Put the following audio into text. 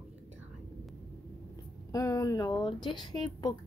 Oh no, this book.